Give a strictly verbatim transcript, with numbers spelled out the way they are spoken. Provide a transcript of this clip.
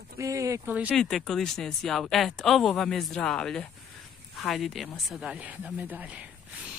E, koliš, vidite količne su jabuke. Eto, ovo vam je zdravlje. Hajde, idemo sad dalje, do medalje.